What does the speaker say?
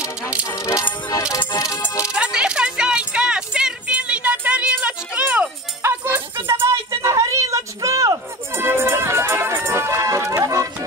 Та ти, хазяйка, сир білий на тарілочку, а куску давайте на горілочку.